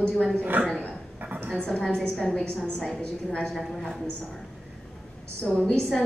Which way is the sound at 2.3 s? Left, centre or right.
Left.